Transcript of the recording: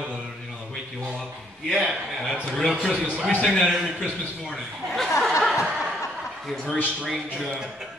You know, wake you all up. Yeah. Yeah, that's a real Christmas. We sing that every Christmas morning. Yeah, very strange.